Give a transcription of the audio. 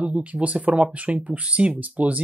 Do que você for uma pessoa impulsiva, explosiva.